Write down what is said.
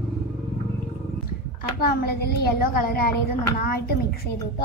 അപ്പോൾ നമ്മളിതിൽ yellow colour add ചെയ്ത് നന്നായിട്ട് മിക്സ് ചെയ്തു കേട്ടോ.